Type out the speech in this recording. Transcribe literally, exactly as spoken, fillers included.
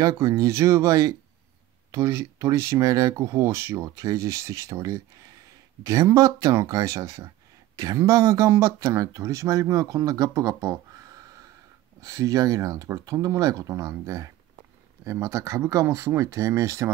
約にじゅうばい取締役報酬を提示してきており、現場っての会社ですよ。現場が頑張ってのに取締役がこんなガッポガッポ吸い上げるなんて、これとんでもないことなんで、また株価もすごい低迷してます。